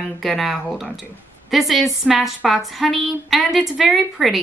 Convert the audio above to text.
I'm gonna hold on to. This is Smashbox Honey, and it's very pretty.